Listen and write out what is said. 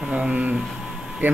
Em.